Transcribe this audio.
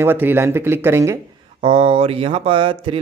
के बाद three line पे क्लिक करेंगे और यहाँ पर थ्री।